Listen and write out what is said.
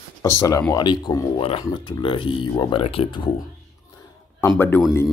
Assalamu alaikum wa rahmatullahi wa barakatuhu. An badenw ni.